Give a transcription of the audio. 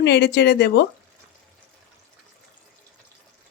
নেড়ে চেড়ে দেব।